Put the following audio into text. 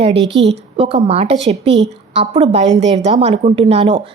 డాడీకి ఒక మాట చెప్పి అప్పుడు బయలుదేరదాం అనుకుంటున్నాను.